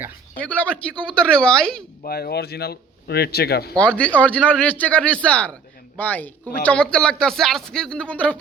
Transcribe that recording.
এগুলো আবার কি কবুতর রে ভাই? ভাই, original red checker. Original red checker racer ভাই, খুবই চমৎকার লাগতেছে আজকে কিন্তু বন্ধুরা।